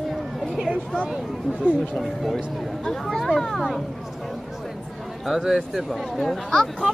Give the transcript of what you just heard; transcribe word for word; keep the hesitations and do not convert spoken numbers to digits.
Das ist wahrscheinlich Boys. Also Esteban, komm. Ach komm.